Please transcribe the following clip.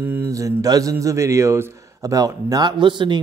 And dozens of videos about not listening.